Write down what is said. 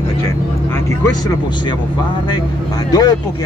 Anche questo lo possiamo fare, ma dopo che